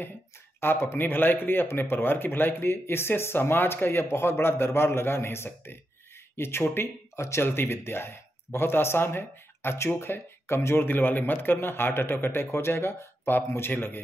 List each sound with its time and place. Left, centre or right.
0.6 s speech: left